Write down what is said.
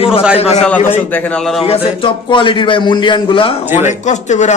বড় সাইজ মাশাআল্লাহ। দর্শক দেখেন আল্লাহর রহমতে। ঠিক আছে, টপ কোয়ালিটির ভাই মুন্ডিয়ান গুলা অনেক কষ্ট করে।